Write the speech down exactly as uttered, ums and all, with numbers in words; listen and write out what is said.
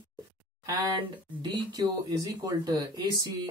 and D Q is equal to A C.